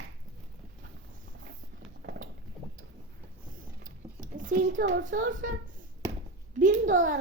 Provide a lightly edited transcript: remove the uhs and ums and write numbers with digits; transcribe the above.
Seninki olsa olsa 1000 dolar.